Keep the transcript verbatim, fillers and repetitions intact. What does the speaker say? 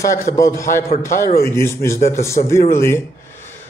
Fact about hyperthyroidism is that a severely